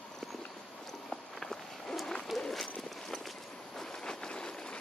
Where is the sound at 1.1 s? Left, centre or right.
Centre.